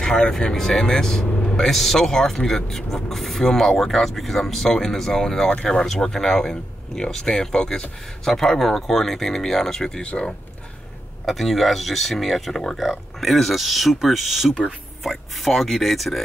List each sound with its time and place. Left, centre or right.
0.0 s speech: centre
10.0 s speech: centre
11.2 s speech: centre